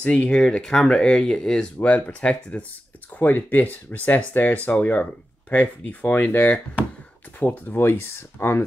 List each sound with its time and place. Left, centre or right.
0.0 s speech: left
0.4 s speech: centre
1.8 s speech: left